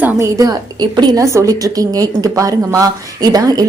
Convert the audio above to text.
சாமி இது எப்படியெல்லாம் சொல்லிட்டு இருக்கீங்க? இங்க பாருங்கம்மா, இதான்.